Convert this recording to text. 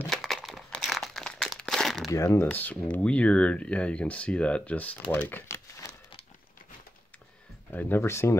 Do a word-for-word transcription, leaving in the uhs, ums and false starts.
Again, this weird, yeah, you can see that, just like, I'd never seen